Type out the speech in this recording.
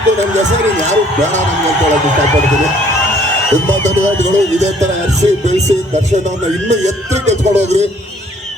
ನಮ್ಗೆ ಹೆಸರು ಯಾರು ಬೇಡ ನಮ್ಗೆ ಅಂತ ಹೇಳಕ್ ಇಷ್ಟಪಡ್ತೀನಿ. ತುಂಬಾ ಧನ್ಯವಾದಗಳು. ಇದೇ ತರ ಹರ್ಸಿ ಬೆಳೆಸಿ ದರ್ಶನ್ ಅವ್ರನ್ನ ಇನ್ನೂ ಎತ್ತರಕ್ಕೆ ಎತ್ಕೊಂಡು ಹೋಗ್ರಿ.